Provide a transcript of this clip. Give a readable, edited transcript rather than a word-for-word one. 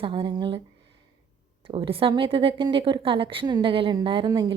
സാധനങ്ങൾ. ഒരു സമയത്ത് ഇതൊക്കെ ഒരു കളക്ഷൻ എന്റെ കയ്യിൽ ഉണ്ടായിരുന്നെങ്കിൽ.